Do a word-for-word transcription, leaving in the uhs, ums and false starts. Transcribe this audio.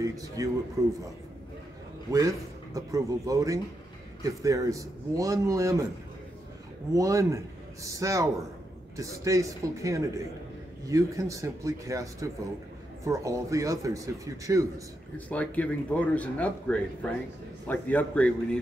You approve of. With approval voting, if there is one lemon, one sour, distasteful candidate, you can simply cast a vote for all the others if you choose. It's like giving voters an upgrade, Frank, like the upgrade we need.